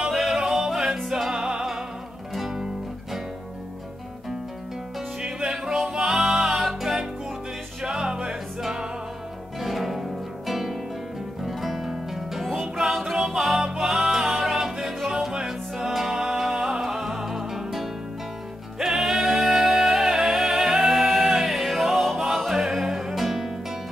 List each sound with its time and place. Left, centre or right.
0.1 s music: centre
2.3 s music: centre
5.5 s music: centre
7.8 s music: centre